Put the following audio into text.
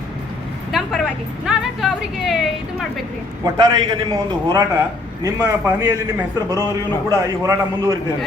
ನಮ್ಮ ಪರವಾಗಿ. ನಾವ್ಯಾಕೆ ಅವರಿಗೆ ಇದು ಮಾಡ್ಬೇಕ್ರಿ? ಒಟ್ಟಾರೆ ಈಗ ನಿಮ್ಮ ಒಂದು ಹೋರಾಟ, ನಿಮ್ಮ ಪಹಣಿಯಲ್ಲಿ ನಿಮ್ಮ ಹೆಸರು ಬರೋವರೆಗೂ ಕೂಡ ಈ ಹೋರಾಟ ಮುಂದುವರಿತದೆ.